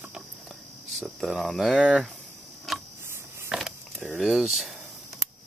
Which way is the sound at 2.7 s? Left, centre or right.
Centre.